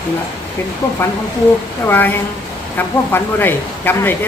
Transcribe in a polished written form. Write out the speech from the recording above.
นี่ละเป็นความฝันของปู่แต่ว่าแห่งจำความฝันบ่ได้จำได้แต่